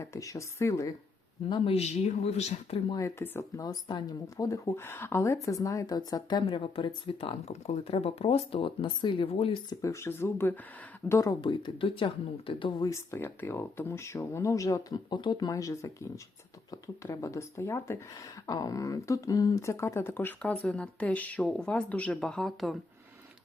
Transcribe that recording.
Що сили на межі, ви вже тримаєтесь от на останньому подиху, але це, знаєте, оця темрява перед світанком, коли треба просто от на силі волі, зціпивши зуби, доробити, дотягнути, довистояти, тому що воно вже от-от майже закінчиться. Тобто тут треба достояти. Тут ця карта також вказує на те, що у вас дуже багато.